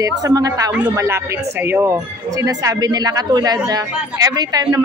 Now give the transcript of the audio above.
Sa mga taong lumalapit sa'yo. Sinasabi nila katulad na every time na